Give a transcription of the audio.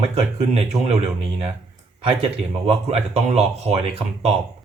ไม่เกิดขึ้นในช่วงเร็วๆนี้นะไพ่เจ็ดเหรียญบอกว่าคุณอาจจะต้องรอคอยในคำตอบ